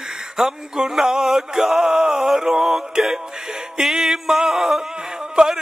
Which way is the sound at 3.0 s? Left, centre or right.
Centre.